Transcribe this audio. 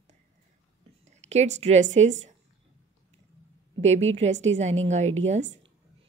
Kids dresses, baby dress designing ideas.